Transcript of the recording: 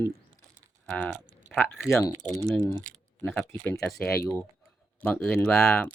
พระเครื่ององค์หนึ่งนะครับ ที่เป็นกระแสอยู่ บังเอิญว่า